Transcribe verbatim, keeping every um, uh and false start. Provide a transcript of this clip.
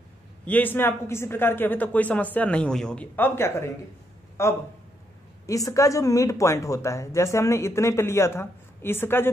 ये इसमें आपको किसी प्रकार की अभी तक कोई समस्या नहीं हुई होगी। अब क्या करेंगे, अब इसका जो मिड पॉइंट होता है, जैसे हमने इतने पे लिया था, इसका जो।